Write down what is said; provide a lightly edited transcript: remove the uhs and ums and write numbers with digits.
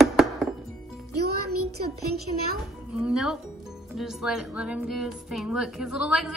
You want me to pinch him out? Nope. Just let him do his thing. Look, his little legs.